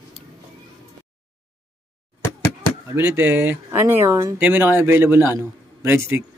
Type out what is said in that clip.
Pabili, te. Ano yon? Te, meron kayo available na ano? Breadstick.